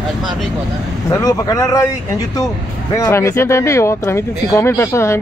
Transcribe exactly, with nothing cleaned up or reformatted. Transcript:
El más rico también. Saludos para Canal Radi en YouTube. Vengan transmitiendo en vivo, transmitiendo cinco mil personas en